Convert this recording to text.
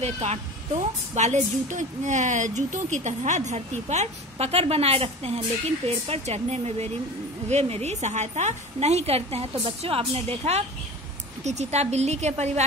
वे कांटों वाले जूतों की तरह धरती पर पकड़ बनाए रखते हैं, लेकिन पेड़ पर चढ़ने में वे मेरी सहायता नहीं करते हैं। तो बच्चों, आपने देखा कि चीता बिल्ली के परिवार।